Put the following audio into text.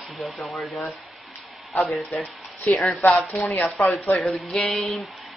Don't worry, guys. I'll get it there. See, it earned 520. I was probably player of the game.